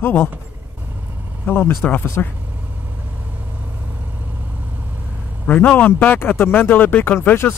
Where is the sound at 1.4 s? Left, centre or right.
Left.